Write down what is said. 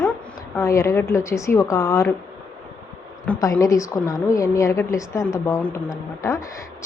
ఎర్రగడ్డలు వచ్చేసి ఒక 6 పైనే తీసుకున్నాను. ఎన్ని ఎర్రగడ్డలు ఇస్తే అంత బాగుంటుందన్నమాట.